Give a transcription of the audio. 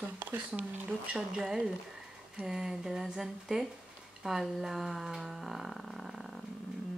Questo è un doccia gel della Santé alla